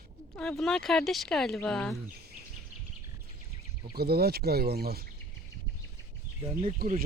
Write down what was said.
Ay, bunlar kardeş galiba. O kadar aç ki hayvanlar. Dernek kuracağım.